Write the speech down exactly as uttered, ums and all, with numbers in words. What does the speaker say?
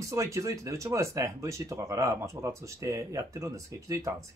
すごい気づいてて、うちもですね、ブイシーとかからまあ調達してやってるんですけど、気づいたんです。